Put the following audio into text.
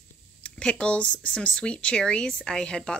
Pickles, some sweet cherries. I had bought